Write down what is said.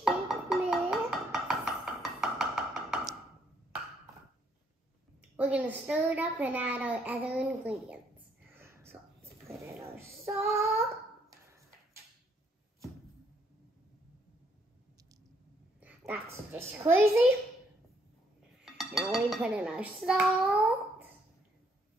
Cake mix. We're going to stir it up and add our other ingredients. So let's put in our salt. That's just crazy. Now we put in our salt.